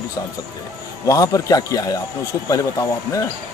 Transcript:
सांसद थे, वहाँ पर क्या किया है आपने, उसको पहले बताओ आपने।